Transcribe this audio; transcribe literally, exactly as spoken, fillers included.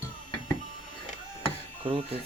Крутиться.